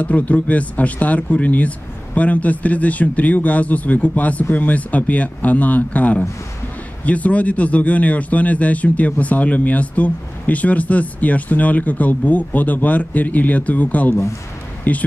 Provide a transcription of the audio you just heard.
Teatro trupės Ashtar kūrinys, paremtas 33 Gazos vaikų pasakojimais apie aną karą. Jis rodytas daugiau nei 80 pasaulio miestų, išverstas į 18 kalbų, o dabar ir į lietuvių kalbą.